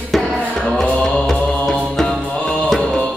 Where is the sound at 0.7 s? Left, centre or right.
Centre.